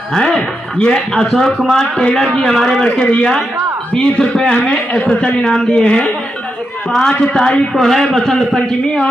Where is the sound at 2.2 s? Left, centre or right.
Centre.